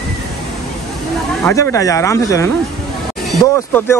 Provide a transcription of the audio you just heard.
आजा बेटा आजा, आराम से चले ना। दोस्तों।